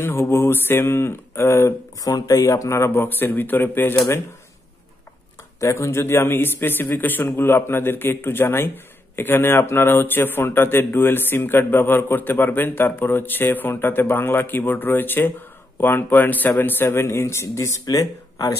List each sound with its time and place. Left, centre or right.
0.0 s speech: left
5.6 s a man's voice: left
17.8 s speech: left